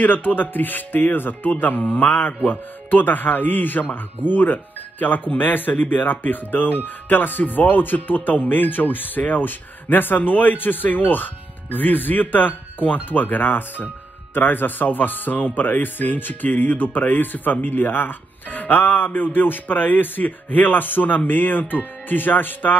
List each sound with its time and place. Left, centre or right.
0.0 s speech: left